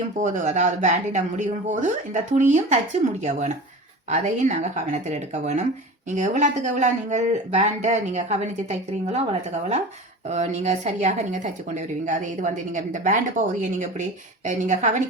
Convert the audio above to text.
போது, அதாவது பேண்டிட முடியும் போது இந்த துணியும் தச்சு முடிக்க வேணும். அதையும் நாங்கள் கவனத்தில் எடுக்க வேணும். நீங்கள் எவ்வளோத்துக்கு எவ்வளோ நீங்கள் பேண்டை நீங்கள் கவனித்து தைக்கிறீங்களோ அவ்வளோத்துக்கு எவ்வளோ நீங்கள் சரியாக நீங்கள் தைச்சு கொண்டு வருவீங்க. அதே இது வந்து நீங்கள் இந்த பேண்டு பகுதியை நீங்கள் இப்படி நீங்கள் கவனிக்க.